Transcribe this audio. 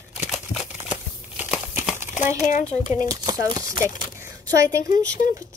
My hands are getting so sticky. So I think I'm just going to put